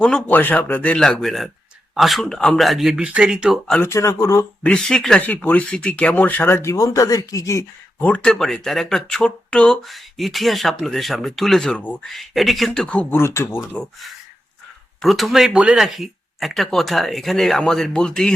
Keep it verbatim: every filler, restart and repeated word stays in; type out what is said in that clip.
কোনো পয়সা আপনাদের লাগবে না। আসুন আমরা আজকে বিস্তারিত আলোচনা করব বৃশ্চিক রাশির পরিস্থিতি কেমন, সারা জীবন তাদের কি কি ঘটতে পারে তার একটা ছোট্ট ইতিহাস আপনাদের সামনে তুলে ধরবো। এটি কিন্তু খুব গুরুত্বপূর্ণ। প্রথমেই বলে রাখি একটা কথা, এখানে আমাদের বলতেই।